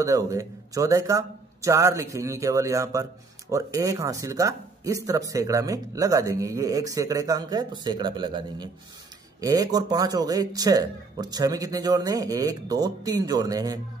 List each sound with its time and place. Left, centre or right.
0.0 s speech: centre